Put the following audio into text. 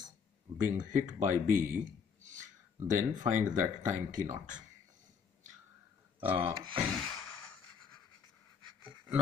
Being hit by B, then find that time t naught.